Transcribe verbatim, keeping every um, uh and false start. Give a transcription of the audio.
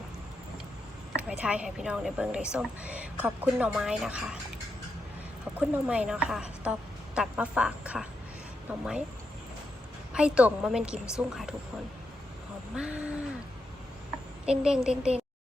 ไว้ทายให้พี่น้องได้เบิ่งได้ส้ม ขอบคุณหน่อไม้นะคะ ขอบคุณหน่อไม้เนาะค่ะตอกตัดมาฝากค่ะ หน่อไม้ ไผ่ตรงมาเป็นกิมซุ่งค่ะทุกคน หอมมาก เด้งเด้งเด้งเด้ง.